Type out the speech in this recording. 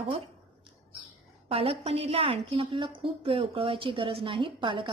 आहोत. पालक पनीरला आणखीन आपल्याला खूप वेळ उकळवायची गरज नाही. पालक.